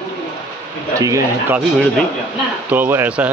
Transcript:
ठीक है, काफ़ी भीड़ थी। तो अब ऐसा है।